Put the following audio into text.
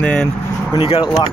And then when you got it locked